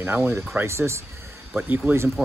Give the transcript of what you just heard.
Not only the crisis, but equally as important.